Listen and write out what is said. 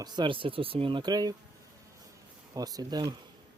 Зараз я цю сім'ю накрию. Ось ідемо.